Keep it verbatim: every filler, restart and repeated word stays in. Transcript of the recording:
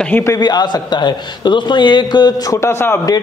कहीं पे भी आ सकता है। तो दोस्तों ये एक छोटा सा अपडेट।